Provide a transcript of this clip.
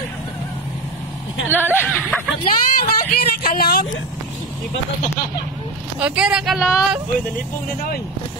Lola. Lang, okay ra ka lang. Okay ra ka lang. Uy, nalipong na na, oy.